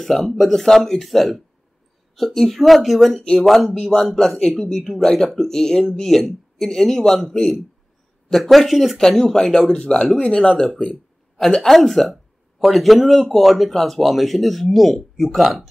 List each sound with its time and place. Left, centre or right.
0.0 s speech: centre
9.2 s speech: centre
11.3 s speech: centre